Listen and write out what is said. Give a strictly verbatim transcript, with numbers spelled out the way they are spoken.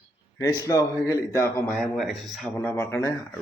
Rest লোৱা হৈ গ'ল। এতিয়া আকৌ মায়ে মই আহিছোঁ চাহ বনাবৰ কাৰণে। আৰু।